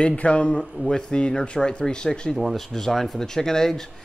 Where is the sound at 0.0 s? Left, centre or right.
Left.